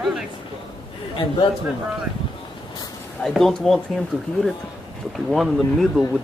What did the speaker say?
And that one. I don't want him to hear it, but the one in the middle with